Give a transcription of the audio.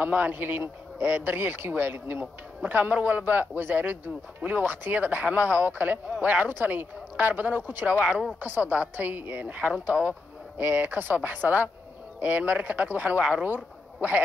Ama aan helin daryeelkii waalidnimo. Marka mar walba wasaaraddu, weliba waqtiyada dhaxamaha oo kale, waayo carruurtani qaar badan oo ku jira waa carruur kasoo daatay xarunta oo kasoo baxsada. Mararka qaarkood waxaan waa carruur waxay.